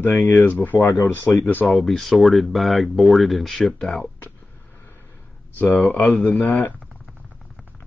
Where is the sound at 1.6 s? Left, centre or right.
Centre.